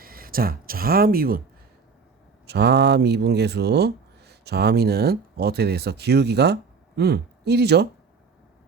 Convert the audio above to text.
자, 좌미분 계수 좌미는 어떻게 돼서 기울기가 1이죠.